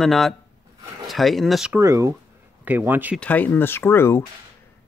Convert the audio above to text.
The nut, tighten the screw. Okay, once you tighten the screw,